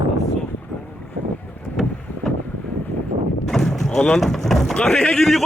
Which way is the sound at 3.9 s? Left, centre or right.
Left.